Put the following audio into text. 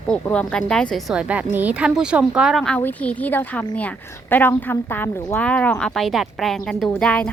ปลูกรวมกันได้สวยๆแบบนี้ ท่านผู้ชมก็ลองเอาวิธีที่เราทำเนี่ย ไปลองทำตามหรือว่าลองเอาไปดัดแปลงกันดูได้นะคะ